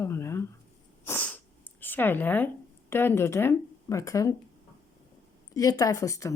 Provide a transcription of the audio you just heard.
Sonra şöyle döndürdüm. Bakın yatay fıstığım.